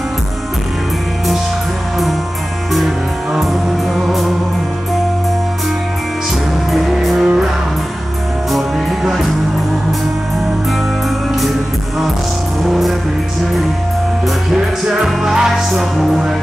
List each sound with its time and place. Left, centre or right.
3.3 s music: centre
6.7 s music: centre
8.5 s music: centre
12.6 s music: centre
14.5 s music: centre